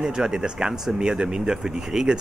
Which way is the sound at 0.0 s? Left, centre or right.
Centre.